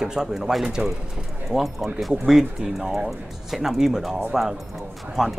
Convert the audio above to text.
Kiểm soát vì nó bay lên trời, đúng không? Còn cái cục pin thì nó sẽ nằm im ở đó và hoàn.